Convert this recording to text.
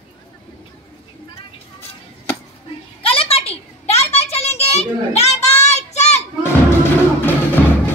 काले पार्टी दाएं बाएं चलेंगे, दाएं बाएं चल।